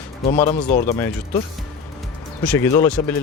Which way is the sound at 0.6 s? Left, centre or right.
Left.